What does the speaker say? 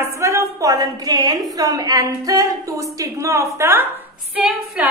Transfer of pollen grain from anther to stigma of the same flower.